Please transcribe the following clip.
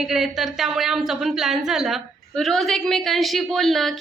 इकडे, तर त्यामुळे आमचा पण प्लॅन झाला. रोज एकमेकांशी बोलणं.